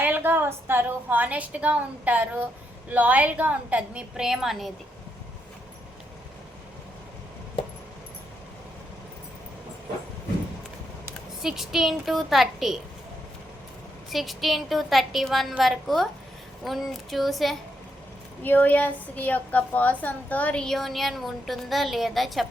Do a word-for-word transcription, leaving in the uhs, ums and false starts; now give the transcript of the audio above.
లాయల్గా వస్తారు, హానెస్ట్గా ఉంటారు, లాయల్గా ఉంటుంది మీ ప్రేమ అనేది. Sixteen to thirty sixteen to thirty one వరకు ఉన్ చూసే యుఎస్ యొక్క పర్సన్తో రియూనియన్ ఉంటుందా లేదా చెప్ప.